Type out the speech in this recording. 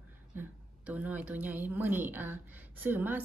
นะ ตัวน้อยตัวใหญ่ มื้อนี้ซื้อมา